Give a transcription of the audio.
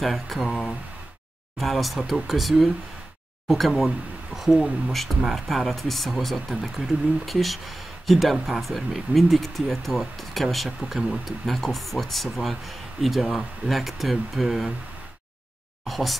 A választhatók közül. Pokémon Home most már párat visszahozott, ennek örülünk is. Hidden Power még mindig tiltott, kevesebb Pokémon tud Knock Offot, szóval így a legtöbb.